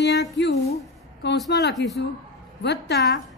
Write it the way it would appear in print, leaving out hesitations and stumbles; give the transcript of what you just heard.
ક્યુ કૌંસમાં લખીશું, વત્તા.